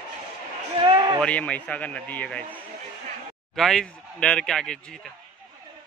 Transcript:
और ये महिसागर नदी है गाइस। गाइस डर के आगे जीत है।